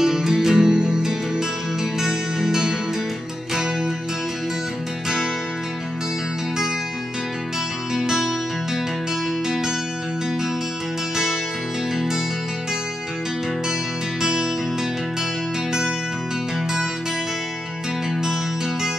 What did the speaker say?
(no speech)